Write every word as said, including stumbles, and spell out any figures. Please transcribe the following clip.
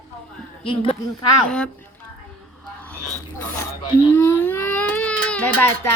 กินกินข้าว ครับ อืม บ๊ายบายจ้า